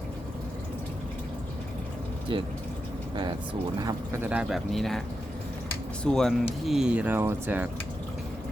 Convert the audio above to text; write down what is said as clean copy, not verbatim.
780 นะครับ ก็จะได้แบบนี้นะฮะ ส่วนที่เราจะ